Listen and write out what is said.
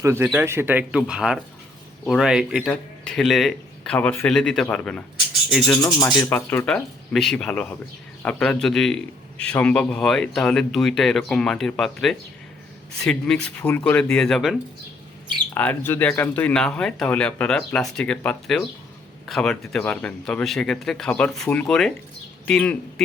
যেটা সেটা একটু ভার, ওরা এটা ঠেলে খাবার ফেলে দিতে পারবে না, এই জন্য মাটির পাত্রটা বেশি ভালো হবে। আপনারা যদি সম্ভব হয় তাহলে দুইটা এরকম মাটির পাত্রে সিডমিক্স ফুল করে দিয়ে যাবেন। আর যদি একান্তই না হয় তাহলে আপনারা প্লাস্টিকের পাত্রেও খাবার দিতে পারবেন, তবে সেক্ষেত্রে খাবার ফুল করে তিন